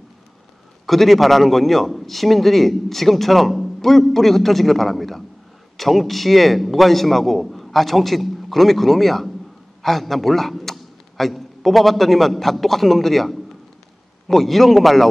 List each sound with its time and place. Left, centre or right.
0.8 s a man's voice: centre